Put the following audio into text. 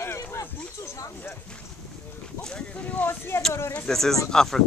This is Africa.